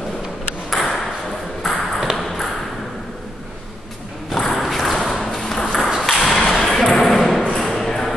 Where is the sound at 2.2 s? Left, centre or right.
Centre.